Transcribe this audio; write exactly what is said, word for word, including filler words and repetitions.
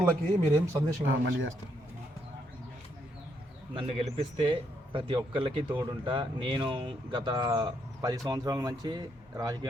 వాళ్ళకి మీరేం సందేశం? మళ్ళీ చేస్తాం. నన్ను గెలిపిస్తే ప్రతి ఒక్కళ్ళకి తోడుంటా. నేను గత పది సంవత్సరాల నుంచి రాజకీయ.